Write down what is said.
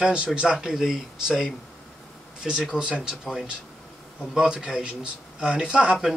Returns to exactly the same physical centrepoint on both occasions, and if that happened,